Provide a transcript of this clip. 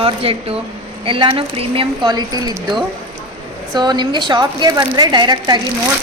Georgette ಎಲ್ಲಾನು premium ಕ್ವಾಲಿಟಿಲಿದ್ದು. So ನಿಮಗೆ ಶಾಪ್ಗೆ ಬಂದರೆ ಡೈರೆಕ್ಟಾಗಿ.